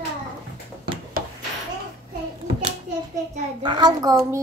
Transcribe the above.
I'm gonna be.